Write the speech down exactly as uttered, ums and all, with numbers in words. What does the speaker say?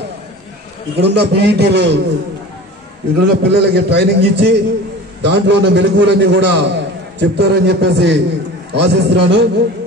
ఇక్కడున్న పీఈటీలు ఇక్కడున్న పిల్లలకి ట్రైనింగ్ ఇచ్చి దాంట్లో ఉన్న మెలకువలన్నీ కూడా చెప్తారని చెప్పేసి ఆశిస్తున్నాను.